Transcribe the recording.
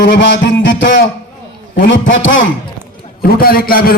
গৌরবান্বিত। উনি প্রথম রোটারি ক্লাবের।